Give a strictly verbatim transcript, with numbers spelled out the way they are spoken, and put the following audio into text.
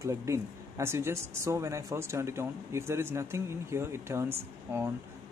Plugged in. As you just saw when I first turned it on, if there is nothing in here, it turns on.